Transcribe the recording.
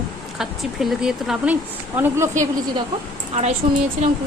খাচ্ছি, ফেলে দিয়ে তো লাভ নেই। অনেকগুলো খেয়ে ফেলেছি দেখো, 250 নিয়েছিলাম।